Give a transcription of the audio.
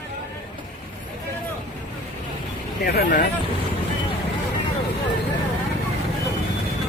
ఏమన్నా?